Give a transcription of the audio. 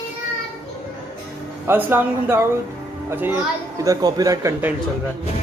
अस्सलाम वालेकुम दाऊद। अच्छा ये इधर कॉपीराइट कंटेंट चल रहा है।